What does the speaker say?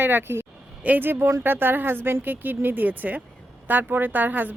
রাখি, এই যে বোনটা তার হাজবেন্ডকে কিডনি দিয়েছে, তারপরে তার হাজবেন্ড।